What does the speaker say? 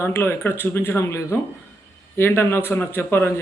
దాంట్లో ఎక్కడ చూపించడం లేదు. ఏంటన్నా ఒకసారి నాకు చెప్పారని.